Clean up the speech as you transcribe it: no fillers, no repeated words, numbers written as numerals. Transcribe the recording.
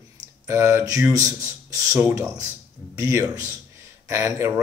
Juices, sodas, beers, and a